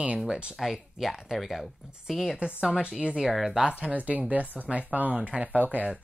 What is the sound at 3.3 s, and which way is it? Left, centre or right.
Speech, centre.